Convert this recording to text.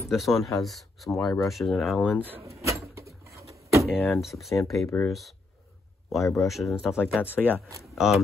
This one has some wire brushes and Allens and some sandpapers, wire brushes and stuff like that. So yeah,